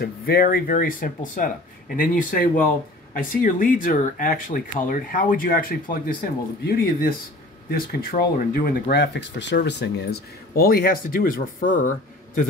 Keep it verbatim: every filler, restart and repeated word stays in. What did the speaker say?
A very, very simple setup. And then you say, well, I see your leads are actually colored. How would you actually plug this in? Well, the beauty of this, this controller and doing the graphics for servicing is all he has to do is refer to